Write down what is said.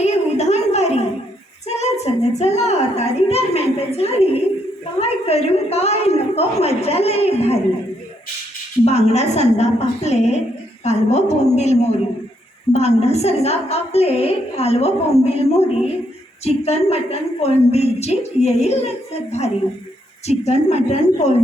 उधाण भारी. चला चला चला, आता रिटायरमेंट झाली, काय करू काय नको, मजा लय भारी. बांगडा संगा पापलेट कालवं बोंबील मोरी, बांगडा संगा पापलेट कालवं बोंबील मोरी, चिकन मटन कोळंबीची येईल लज्जत भारी, चिकन मटन.